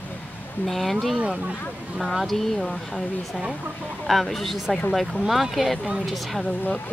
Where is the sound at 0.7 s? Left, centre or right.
Centre.